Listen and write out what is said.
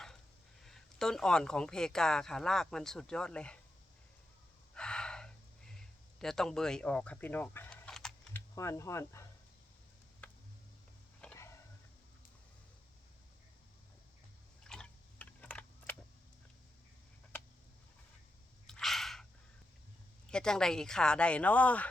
ต้นอ่อนของเพกาค่ะ รากมันสุดยอดเลย เดี๋ยวต้องเบยออกค่ะพี่น้อง ฮ้อนฮ้อน เฮ็ดจังใดอีกขาได้เนาะ